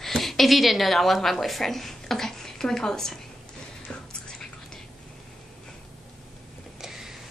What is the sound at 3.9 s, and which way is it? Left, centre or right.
Music, centre.